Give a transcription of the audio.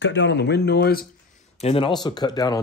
Cut down on the wind noise, and then also cut down on